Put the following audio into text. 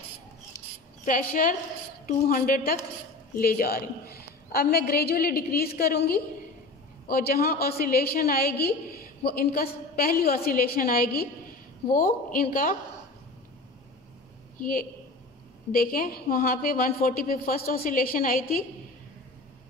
Pressure 200 तक ले जा रही हूँ। अब मैं ग्रेजुअली डिक्रीज़ करूँगी और जहाँ ऑसिलेशन आएगी वो इनका पहली ऑसिलेशन आएगी वो इनका ये देखें वहाँ पे 140 पे फर्स्ट ऑसिलेशन आई थी।